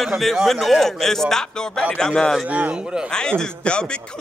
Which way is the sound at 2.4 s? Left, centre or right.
Right.